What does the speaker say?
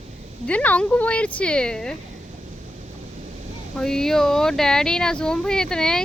இது என்ன அங்கே போயிருச்சு? ஐயோ டேடி, நான் ஜூம் பண்ணி.